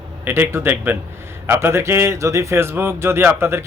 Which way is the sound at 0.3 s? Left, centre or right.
Right.